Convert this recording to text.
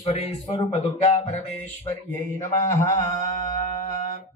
స్వరూప దుర్గా పరమేశ్వర్యై నమః.